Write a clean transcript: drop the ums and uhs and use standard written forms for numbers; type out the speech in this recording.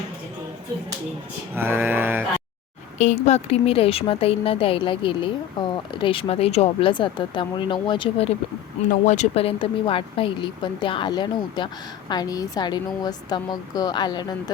अरे. एक भाकरी मी रेश्माताईंना द्यायला गेले. रेश्माताई जॉबला जातात, त्यामुळे 9 वाजेपर्यंत मी वाट पाहिली, पण त्या आल्या नव्हत्या आणि 9:30 वाजता मग आल्यानंतर.